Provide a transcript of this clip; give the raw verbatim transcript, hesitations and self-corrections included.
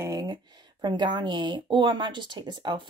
From Garnier, or I might just take this e l f.